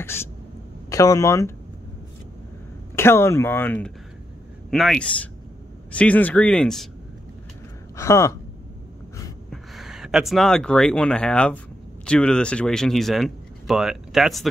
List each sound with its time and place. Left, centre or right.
0.0 s speech: centre
3.0 s speech: centre
7.9 s speech: centre
9.5 s speech: centre